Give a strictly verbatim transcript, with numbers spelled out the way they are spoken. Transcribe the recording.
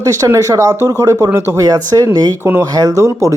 প্রতিষ্ঠান নেশার আতুর ঘরে পরিণত হয়ে আছে, নেই কোনো হেলদোল।